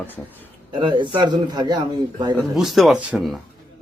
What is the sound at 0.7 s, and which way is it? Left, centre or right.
A man's voice, centre.